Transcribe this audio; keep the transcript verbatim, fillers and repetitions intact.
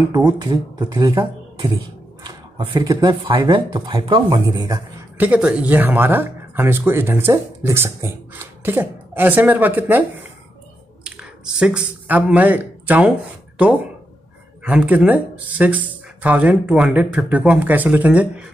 To three, तो three का three, और फिर कितना है फाइव है तो फाइव का वन ही रहेगा। ठीक है, तो ये हमारा, हम इसको इस ढंग से लिख सकते हैं। ठीक है, ऐसे मेरे पास कितना है सिक्स। अब मैं चाहूँ तो हम कितने six thousand two hundred fifty को हम कैसे लिखेंगे?